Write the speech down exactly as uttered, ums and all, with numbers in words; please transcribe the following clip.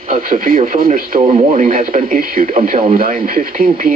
A severe thunderstorm warning has been issued until nine fifteen p m.